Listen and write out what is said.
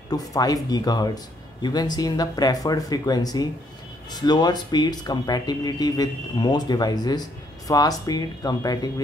to 5 GHz. You can see in the preferred frequency, slower speeds, compatibility with most devices, fast speed, compatibility.